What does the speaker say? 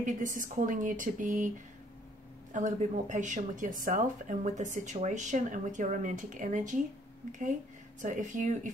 Maybe this is calling you to be a little bit more patient with yourself and with the situation and with your romantic energy, okay? So if